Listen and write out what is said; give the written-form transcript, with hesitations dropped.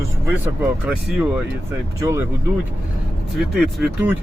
Високо, красиво, і це пчёлы гудуть, цвіти цвітуть.